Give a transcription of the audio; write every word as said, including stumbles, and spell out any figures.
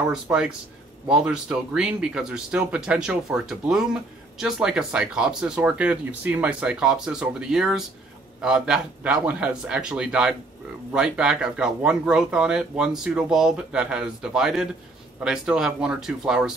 Spikes while they're still green, because there's still potential for it to bloom, just like a Psychopsis orchid. You've seen my Psychopsis over the years. Uh, that, that one has actually died right back. I've got one growth on it, one pseudobulb that has divided, but I still have one or two flowers.